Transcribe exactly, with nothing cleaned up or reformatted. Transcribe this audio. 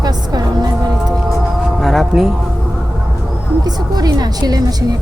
কাজ করে অন্যের বাড়িতে। আর আপনি? আমি কিছু করি না, সেলাই মেশিনে।